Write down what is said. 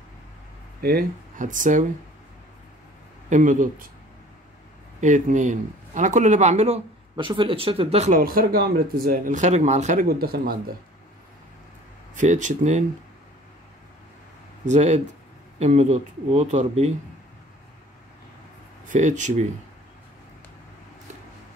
A هتساوي m dot A 2. أنا كل اللي بعمله بشوف ال H ات الداخلة والخارجه واعمل اتزان، الخارج مع الخارج والداخل مع الداخل، في H 2 زائد m dot water B في H B.